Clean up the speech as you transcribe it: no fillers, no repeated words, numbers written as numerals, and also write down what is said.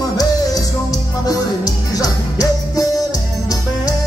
Uma vez com uma moreninha e já fiquei querendo bem.